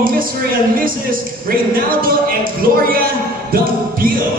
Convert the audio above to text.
Mr. and Mrs. Reynaldo and Gloria Dampil.